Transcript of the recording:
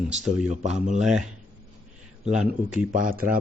Sedaya pameleh lan ugi patra.